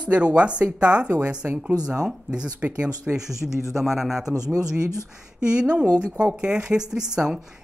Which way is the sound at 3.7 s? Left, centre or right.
Centre.